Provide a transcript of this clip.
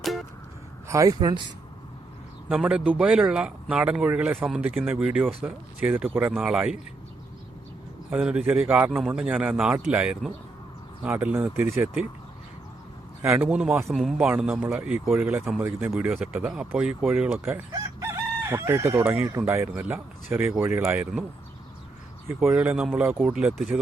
Hi friends, നമ്മുടെ ദുബായിലുള്ള നാടൻ കോഴികളെ സംബന്ധിക്കുന്ന വീഡിയോസ് ചെയ്തിട്ട് കുറേ നാളായി. അതിനൊരു ചെറിയ കാരണമുണ്ട്. ഞാൻ നാട്ടിലായിരുന്നു. നാട്ടിൽ നിന്ന് തിരിച്ചെത്തി 2-3 മാസം മുമ്പാണ് നമ്മൾ ഈ കോഴികളെ സംബന്ധിക്കുന്ന വീഡിയോസ് ഇട്ടത്. അപ്പോൾ ഈ കോഴികളൊക്കെ മുട്ടയിട്ട് തുടങ്ങിയിട്ടുണ്ടായിരുന്നില്ല, ചെറിയ കോഴികളായിരുന്നു. ഈ കോഴികളെ നമ്മൾ കൂട്ടിലെത്തിച്ചത്.